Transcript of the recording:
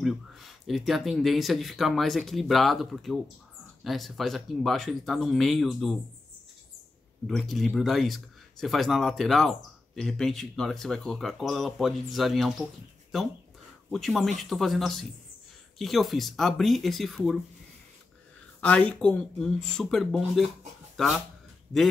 Ele tem a tendência de ficar mais equilibrado, porque né, você faz aqui embaixo, ele está no meio do equilíbrio da isca. Você faz na lateral, de repente, na hora que você vai colocar a cola, ela pode desalinhar um pouquinho. Então, ultimamente estou fazendo assim. O que que eu fiz? Abri esse furo. Aí com um Super Bonder, tá?